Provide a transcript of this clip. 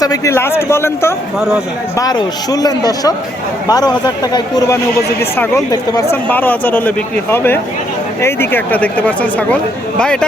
বিক্রি লাস্ট বলেন তো? 12,000। 12। শুনলেন দর্শক, 12,000 টাকায় কুরবানি উপযোগী ছাগল দেখতে পাচ্ছেন, 12,000 হলে বিক্রি হবে। এইদিকে একটা দেখতে পাচ্ছেন ছাগল। ভাই এটা